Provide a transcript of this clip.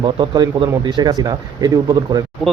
তৎকালীন প্রধানমন্ত্রী শেখ হাসিনা এটি উদ্বোধন করেন।